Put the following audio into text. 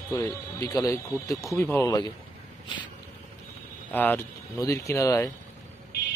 করে বিকালে ঘুরতে খুবই ভালো লাগে। আর নদীর কিনারায়।